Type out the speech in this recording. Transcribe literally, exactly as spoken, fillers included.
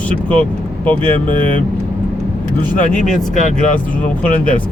Szybko powiem, y, drużyna niemiecka gra z drużyną holenderską.